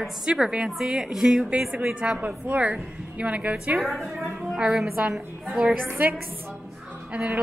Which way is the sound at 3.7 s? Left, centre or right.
Centre.